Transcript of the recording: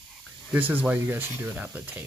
This is why you guys should do it at the table.